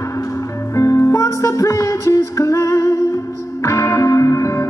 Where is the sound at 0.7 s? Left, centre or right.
Left.